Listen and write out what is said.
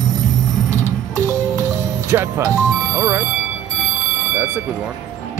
Jackpot. All right. That's a good one.